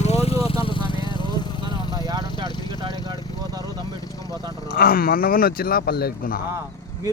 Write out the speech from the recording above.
రోజు వస్తాను స్వామి, రోజు వస్తానే ఉంటా. ఏడంటే ఆడ క్రికెట్ ఆడే కాడికి పోతారు, దమ్ పెట్టించుకొని పోతాంటారు. మొన్న కూడా వచ్చిల్లా పల్లెక్కున్నా. మీరు.